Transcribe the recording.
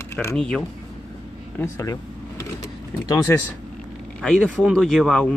Pernillo. Salió. Entonces, ahí de fondo lleva